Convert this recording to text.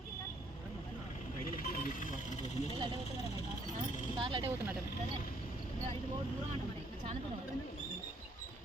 కార్లు అటే పోతున్నట్టు. చాలా దూరం.